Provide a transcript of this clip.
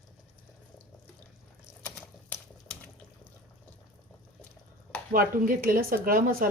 वाटून घेतलेला सगळा मसाला.